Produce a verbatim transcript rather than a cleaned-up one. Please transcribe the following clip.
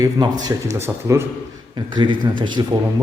Ev nağd şəkildə satılır. Yəni kreditlə təklif olunmur.